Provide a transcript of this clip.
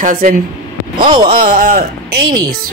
Cousin? Oh, Amy's.